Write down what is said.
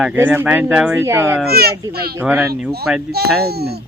ઘરે બાંધતા હોય તો 2:30 વાગે. ઢોરાની ઉપાધિ થાય જ ને.